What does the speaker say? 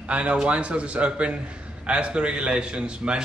And our wine sales is open as per regulations, Monday.